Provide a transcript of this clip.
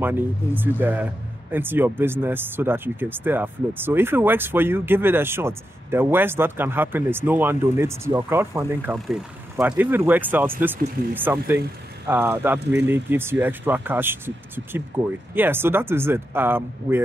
Money into your business so that you can stay afloat. So if it works for you, give it a shot. The worst that can happen is no one donates to your crowdfunding campaign. But if it works out, this could be something that really gives you extra cash to keep going. Yeah, so that is it.